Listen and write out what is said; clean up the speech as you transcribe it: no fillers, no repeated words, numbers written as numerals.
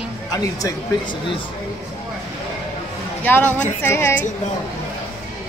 I need to take a picture of this. Y'all don't want to say hey? $10.